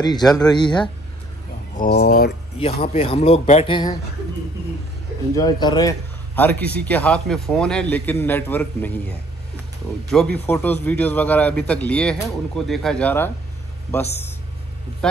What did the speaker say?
जल रही है और यहाँ पे हम लोग बैठे हैं, एंजॉय कर रहे हैं। हर किसी के हाथ में फ़ोन है लेकिन नेटवर्क नहीं है, तो जो भी फ़ोटोज़ वीडियोज़ वगैरह अभी तक लिए हैं उनको देखा जा रहा है बस।